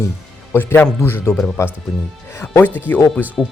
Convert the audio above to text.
Ось прям дуже добре попасти по ній. Ось такий опис у.